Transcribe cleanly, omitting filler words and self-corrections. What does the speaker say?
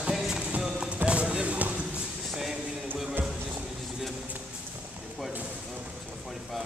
Next is barrel lifting. The same, get in the wheelbarrow position and just lift your partner up to a 45.